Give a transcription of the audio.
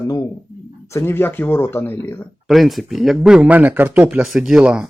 Ну, це ні в які ворота не лізе. В принципі, якби в мене картопля сиділа.